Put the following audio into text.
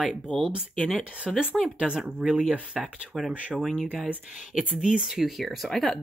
Bulbs in it. So this lamp doesn't really affect what I'm showing you guys. It's these two here. So I got